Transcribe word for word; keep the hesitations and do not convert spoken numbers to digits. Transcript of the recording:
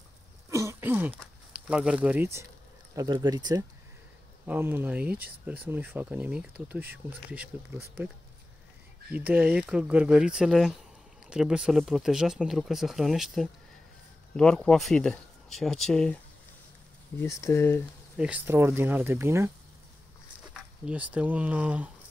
La gărgăriți, la gărgărițe. Am una aici, sper să nu-i facă nimic, totuși, cum scrie și pe prospect. Ideea e că gărgărițele trebuie să le protejați pentru că se hrănește doar cu afide, ceea ce este extraordinar de bine. Este un